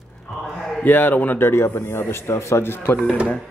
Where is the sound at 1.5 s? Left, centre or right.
Left.